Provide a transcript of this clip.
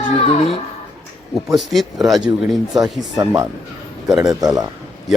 राजयोगिनी उपस्थित राजयोगिनींचाही सन्मान करण्यात आला. या.